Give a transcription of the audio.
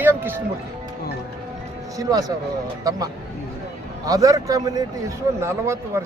M Krishnamurthy, Srinivas ಅವರು ತಮ್ಮ. Other communities 40 ವರ್ಷ.